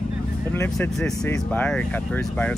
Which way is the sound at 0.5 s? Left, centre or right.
Centre.